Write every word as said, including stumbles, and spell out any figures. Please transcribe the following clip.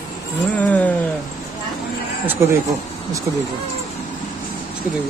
इसको देखो, इसको देखो, इसको देखो।